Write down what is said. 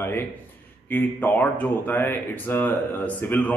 है कि टॉर्ट जो होता है it's a civil.